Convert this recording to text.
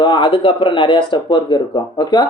அதுக்கப்புறம் நிறையா step work இருக்கும். ஓகே.